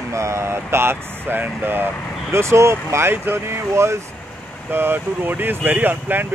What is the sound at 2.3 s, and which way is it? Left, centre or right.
Speech, right.